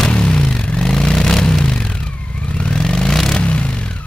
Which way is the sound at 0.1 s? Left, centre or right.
Left.